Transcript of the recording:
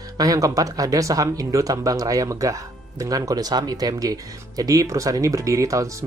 Nah, yang keempat ada saham Indo Tambang Raya Megah dengan kode saham ITMG. Jadi perusahaan ini berdiri tahun